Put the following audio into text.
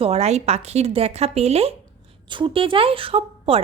চড়াই পাখির দেখা পেলে ছুটে যায় সব।